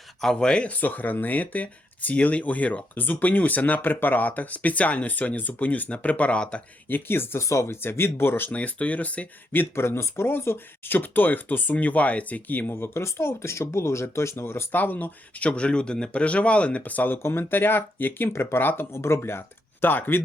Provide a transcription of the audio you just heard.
А ви сохранити цілий огірок. Зупинюся на препаратах, спеціально сьогодні зупинюсь на препаратах, які застосовуються від борошнистої роси, від пероноспорозу, щоб той, хто сумнівається, які йому використовувати, щоб було вже точно розставлено, щоб вже люди не переживали, не писали в коментарях, яким препаратом обробляти. Так, від